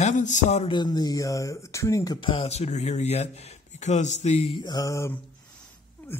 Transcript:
I haven't soldered in the tuning capacitor here yet because the